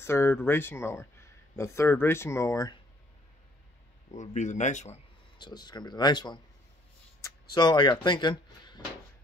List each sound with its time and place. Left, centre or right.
0.0 s speech: centre
4.1 s speech: left
5.4 s speech: centre
7.5 s speech: centre